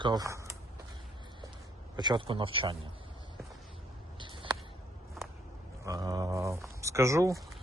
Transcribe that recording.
Початку навчання. Скажу.